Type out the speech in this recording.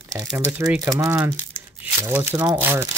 Pack number 3, come on. Show us an alt art.